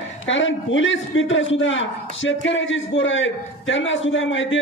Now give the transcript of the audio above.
कारण पोलीस मित्र सुद्धा शेतकऱ्याचीच पोर आहेत, त्यांना सुद्धा माहिती.